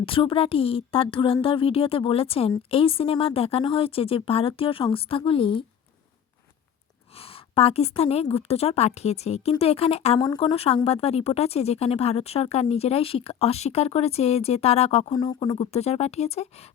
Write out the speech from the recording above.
ধ্রুব রাঠি তার ধুরন্ধর ভিডিওতে বলেছেন, এই সিনেমা দেখানো হয়েছে যে ভারতীয় সংস্থাগুলি পাকিস্তানে গুপ্তচর পাঠিয়েছে, কিন্তু এখানে এমন কোনো সংবাদ বা রিপোর্ট আছে যেখানে ভারত সরকার নিজেরাই অস্বীকার করেছে যে তারা কখনো কোনো গুপ্তচর পাঠিয়েছে?